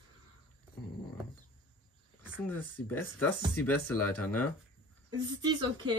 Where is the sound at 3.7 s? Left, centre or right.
Left.